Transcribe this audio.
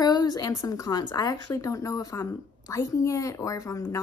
Pros and some cons. I actually don't know if I'm liking it or if I'm not.